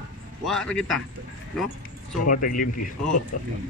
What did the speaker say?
Wa ra kita, no? So, Tag limpyo. Oh.